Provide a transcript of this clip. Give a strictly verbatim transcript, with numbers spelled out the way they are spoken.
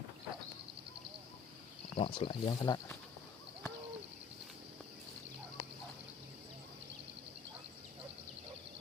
Mak selak anjing sana.